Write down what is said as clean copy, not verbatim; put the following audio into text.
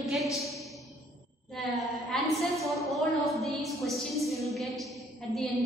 Get the answer for all of these questions we will get at the end.